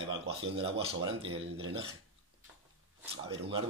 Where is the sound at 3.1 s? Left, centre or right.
Centre.